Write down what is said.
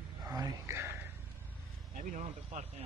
Mai bine o luăm pe partea aia.